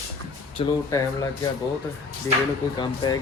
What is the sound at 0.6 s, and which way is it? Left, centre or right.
Speech, centre.